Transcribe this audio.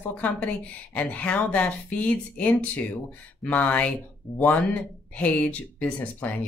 Company and how that feeds into my one-page business plan.